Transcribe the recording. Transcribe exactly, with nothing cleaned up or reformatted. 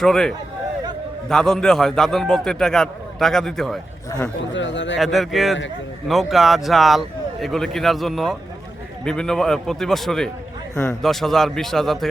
বছরে দাদন দেওয়া হয়। দাদন বলতে টাকা টাকা দিতে হয় এদেরকে। নৌকা, জাল এগুলো কেনার জন্য বিভিন্ন প্রতি বছরে হ্যাঁ। দশ হাজার, বিশ হাজার থেকে।